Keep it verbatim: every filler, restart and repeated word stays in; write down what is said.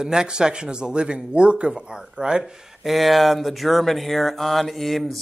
The next section is the living work of art, right? And the German here, an ihm.